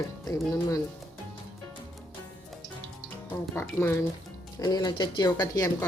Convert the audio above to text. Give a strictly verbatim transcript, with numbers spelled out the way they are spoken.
เติมน้ำมัน พอประมาณ อันนี้เราจะเจียวกระเทียมก่อน